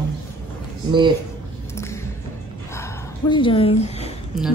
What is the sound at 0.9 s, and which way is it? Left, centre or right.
Speech, centre.